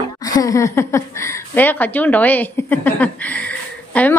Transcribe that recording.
Bé khỏi chú rồi.